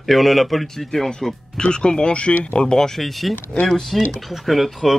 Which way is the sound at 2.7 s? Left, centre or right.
Centre.